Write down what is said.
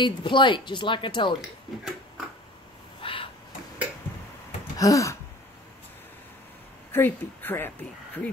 Need the plate, just like I told you. Wow. Creepy, crappy, creepy.